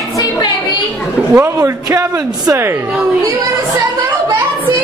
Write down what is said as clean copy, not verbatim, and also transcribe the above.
Betsy, baby. What would Kevin say? He would have said little Betsy.